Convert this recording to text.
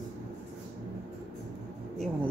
Et on a